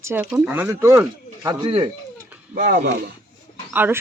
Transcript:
এখন আমাদের তোল খাচ্ছি যে, বাহ বাহ বাহ। আরো।